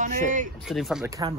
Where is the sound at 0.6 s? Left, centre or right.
Centre.